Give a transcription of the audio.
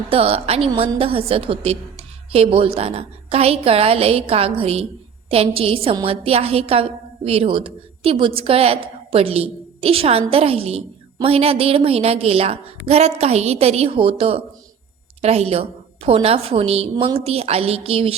आणि मंद हसत होते हे बोलताना. काही कळालंय का घरी? त्यांची संमती आहे का विरोध? ती बुचकळ्यात पडली. ती शांत राहिली. महिना दीड महिना गेला. घरात काहीतरी होत राहिलं. फोनाफोनी. मग ती आली की.